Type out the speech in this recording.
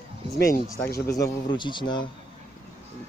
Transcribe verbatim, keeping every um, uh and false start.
Zmienić, tak, żeby znowu wrócić na